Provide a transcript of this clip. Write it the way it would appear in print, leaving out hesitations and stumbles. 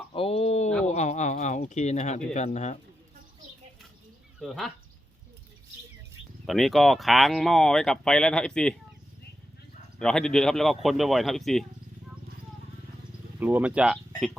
โอ้เอาโอเคนะฮะทุกท่านนะฮะ เออฮะ ตอนนี้ก็ค้างหม้อไว้กับไฟแล้วนะครับ FC เราให้เดือดๆครับแล้วก็คนบ่อยๆนะครับ FC กลัวมันจะติด